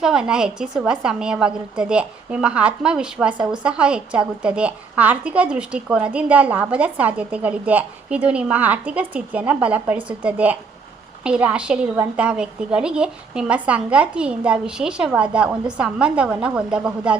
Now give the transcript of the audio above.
ಹೆಚ್ಚಿಸುವ ಸಮಯವಾಗಿರುತ್ತದೆ. ನಿಮ್ಮ ಆತ್ಮವಿಶ್ವಾಸವೂ ಸಹ ಹೆಚ್ಚಾಗುತ್ತದೆ. ಆರ್ಥಿಕ ದೃಷ್ಟಿಕೋನದಿಂದ ಲಾಭದ ಸಾಧ್ಯತೆಗಳಿದೆ. ಇದು ನಿಮ್ಮ ಆರ್ಥಿಕ ಸ್ಥಿತಿಯನ್ನು ಬಲಪಡಿಸುತ್ತದೆ. ಈ ರಾಶಿಯಲ್ಲಿರುವಂತಹ ವ್ಯಕ್ತಿಗಳಿಗೆ ನಿಮ್ಮ ಸಂಗಾತಿಯಿಂದ ವಿಶೇಷವಾದ ಒಂದು ಸಂಬಂಧವನ್ನು ಹೊಂದಬಹುದಾಗಿದೆ.